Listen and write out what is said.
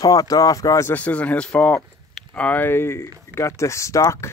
Popped off, guys. This isn't his fault. I got this stuck.